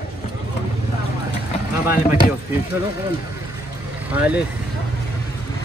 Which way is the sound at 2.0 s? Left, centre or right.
Left.